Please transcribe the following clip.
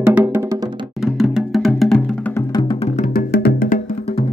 (no speech)